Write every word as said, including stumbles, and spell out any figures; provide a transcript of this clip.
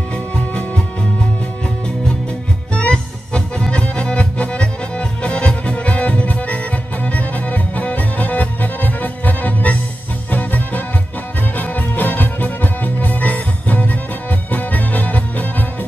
(no speech)